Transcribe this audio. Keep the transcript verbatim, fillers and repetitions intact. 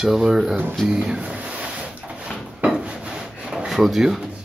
Cellar at the Faudieu.